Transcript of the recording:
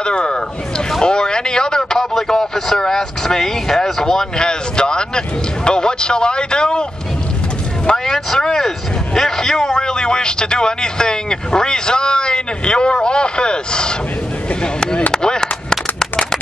Or any other public officer asks me, as one has done, but what shall I do? My answer is, if you really wish to do anything, resign your office.